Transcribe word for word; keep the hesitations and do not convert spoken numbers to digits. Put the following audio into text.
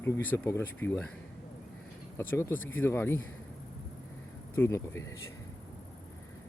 Lubi sobie pograć w piłę. Dlaczego to zlikwidowali? Trudno powiedzieć.